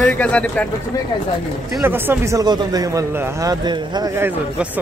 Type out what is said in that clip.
America जाने plan गर्छु, America जाने। तिमीलाई कसम विशाल गौतम देखेँ मैले। ल हा गाइजहरू कसम।